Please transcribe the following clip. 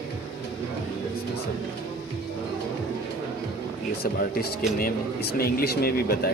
ये सब आर्टिस्ट के नेम है, इसमें इंग्लिश में भी बताया।